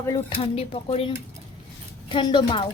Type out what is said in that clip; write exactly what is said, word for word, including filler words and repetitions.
પેલું ઠંડી પકોડીનું ઠંડો માવો.